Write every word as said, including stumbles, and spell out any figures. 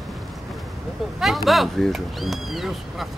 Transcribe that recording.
Mas eu não vejo Antônio.